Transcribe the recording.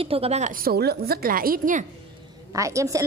Thôi các bác ạ, số lượng rất là ít nhá. Đấy, em sẽ.